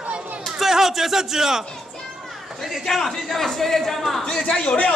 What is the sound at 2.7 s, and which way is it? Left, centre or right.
Speech, centre.